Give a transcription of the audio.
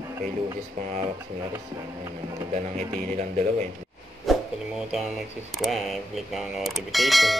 Kay Lucis pangawak si Maris. Ayan, ang ganda ng ngiti nilang dalawa eh. Huwag kalimutan mag-subscribe, click ang notification.